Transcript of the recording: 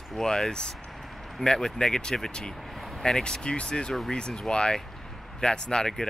Was met with negativity and excuses or reasons why that's not a good